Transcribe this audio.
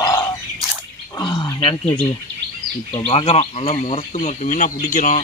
இறக்கியாச்சுங்க. இப்போ பார்க்குறோம், நல்லா முரட்டு முரட்டு மீனாக பிடிக்கிறோம்.